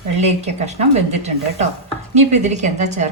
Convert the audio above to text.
വെള്ളരിക്ക കഷ്ണം വെന്തിട്ടുണ്ട് കേട്ടോ. ഇനിയിപ്പോൾ ഇതിലേക്ക് എന്താ